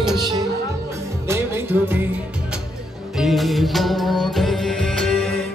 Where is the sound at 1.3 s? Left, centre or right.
Centre.